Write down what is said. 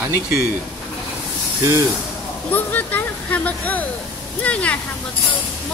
อันนี้คือ หมูสะเต๊ะแฮมเบอร์เกอร์นี่ไงแฮมเบอร์เกอร์